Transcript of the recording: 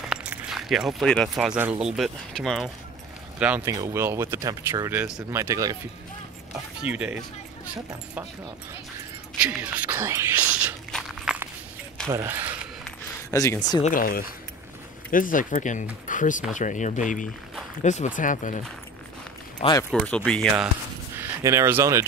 Yeah, hopefully it thaws out a little bit tomorrow. But I don't think it will with the temperature it is. It might take like a few days. Shut the fuck up. Jesus Christ. But as you can see, look at all this. This is like freaking Christmas right here, baby. This is what's happening. I, of course, will be in Arizona.